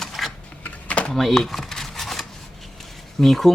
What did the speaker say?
เอามาอีก มีคู่